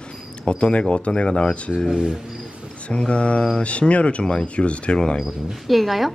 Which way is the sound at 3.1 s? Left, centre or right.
Left.